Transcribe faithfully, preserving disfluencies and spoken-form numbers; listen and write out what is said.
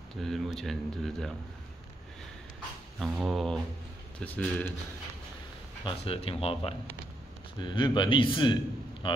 就是目前就是这样。然后这是巴士的天花板，是日本力士。啊。